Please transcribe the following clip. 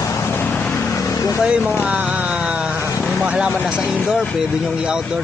Kung kayo yung mga halaman nasa indoor, pwede nyo i-outdoor.